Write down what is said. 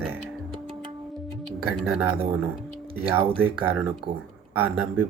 ಗಂಡನಾದವನು ಯಾವುದೇ ಕಾರಣಕ್ಕೂ ಆ ನಂಬಿ.